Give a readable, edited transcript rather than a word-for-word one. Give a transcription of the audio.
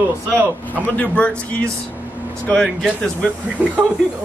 So I'm gonna do Burt's Keys. Let's go ahead and get this whipped cream going.